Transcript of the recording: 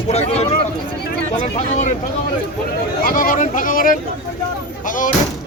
চলেন, ফাঁকা করেন, ফাঁকা করেন, ফাঁকা করেন, ফাঁকা করেন, ফাঁকা করেন।